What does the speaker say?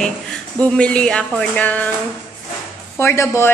Bumili ako ng for the boys.